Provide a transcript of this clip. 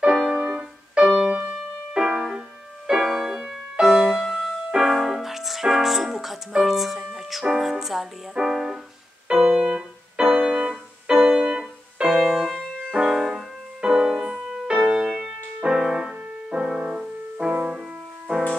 მარცხენა, მსუბუქად მარცხენა, ჩუმად ძალიან.